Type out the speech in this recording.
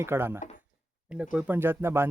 કળાના, એટલે કોઈપણ જાતના.